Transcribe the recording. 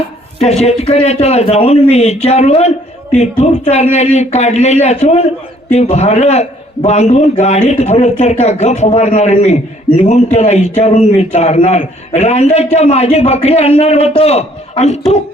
त्या शेतकऱ्याला जाऊन मी विचारून ती तूर चारलेली काढलेली असून ती भार बांधून गाडीत भरत तर का गप उभारणार मी, नेऊन त्याला विचारून मी चारणार. रांडाच्या माझी बकरी आणणार होतो आणि तू.